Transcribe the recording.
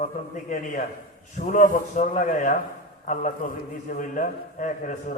প্রথম থেকে নিয়ে 16 বছর লাগাইয়া আল্লাহ তৌফিক দিয়েছে বললা এক।